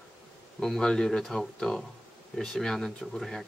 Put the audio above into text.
몸 관리를 더욱더 열심히 하는 쪽으로 해야겠다.